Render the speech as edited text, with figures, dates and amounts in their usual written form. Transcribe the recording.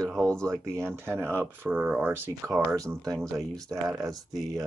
It holds like the antenna up for RC cars and things. I use that as the